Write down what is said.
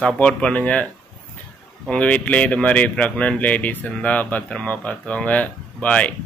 Support பண்ணுங்கள். உங்கள் வீட்லேயும் இது மாதிரி ப்ரெக்னென்ட் லேடிஸ் இருந்தால் பத்திரமா பார்த்துக்கோங்க. பாய்.